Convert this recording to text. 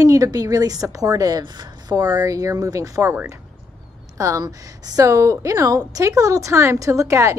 To be really supportive for your moving forward. So, take a little time to look at,